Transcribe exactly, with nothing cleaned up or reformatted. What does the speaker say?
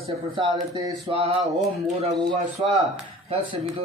प्रसादते स्वाहा। ओम भूर्भुवः स्वः तस्य।